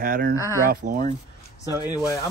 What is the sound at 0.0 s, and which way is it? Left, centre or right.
Speech, right.